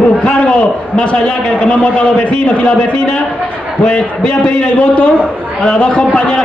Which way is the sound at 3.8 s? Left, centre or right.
Left.